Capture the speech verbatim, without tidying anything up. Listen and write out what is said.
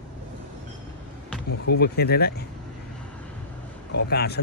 Một khu vực như thế đấy, có cả sân.